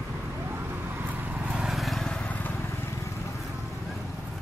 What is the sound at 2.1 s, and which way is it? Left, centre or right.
Vehicle, centre.